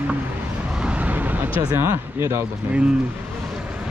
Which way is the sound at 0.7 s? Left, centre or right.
Right.